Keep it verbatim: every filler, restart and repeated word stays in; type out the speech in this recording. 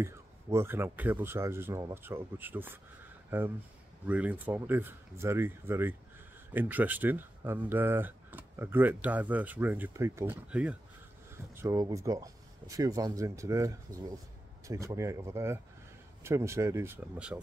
Working out cable sizes and all that sort of good stuff. Um, really informative, very, very interesting, and uh, a great diverse range of people here. So we've got a few vans in today. There's a little T twenty-eight over there, two Mercedes and myself.